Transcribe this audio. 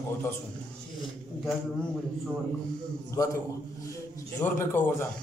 کو تاسو؟ دا به موږ زور کو. دوه ته زور به کو ورته.